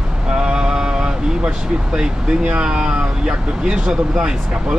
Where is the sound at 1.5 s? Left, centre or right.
Right.